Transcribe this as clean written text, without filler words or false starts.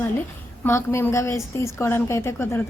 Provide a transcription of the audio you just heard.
మాకు మేముగా వేసి తీసుకోవడానికి అయితే కుదరదు.